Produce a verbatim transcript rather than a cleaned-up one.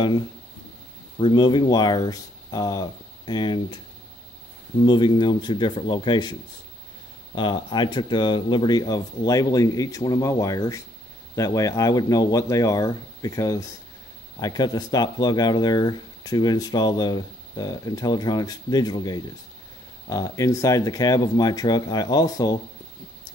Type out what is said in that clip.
Removing wires uh, and moving them to different locations. Uh, I took the liberty of labeling each one of my wires. That way I would know what they are, because I cut the stop plug out of there to install the, the Intellitronix digital gauges. Uh, inside the cab of my truck, I also